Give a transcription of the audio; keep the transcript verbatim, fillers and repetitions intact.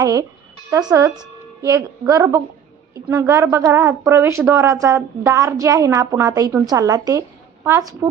आहे. तसंच हे गर्भ इथनं गर्भगृहात प्रवेशद्वाराचा दार जे आहे ना, आपण आता इथून चालला ते पाच फूट.